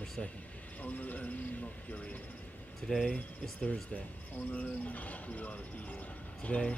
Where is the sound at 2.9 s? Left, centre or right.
Centre.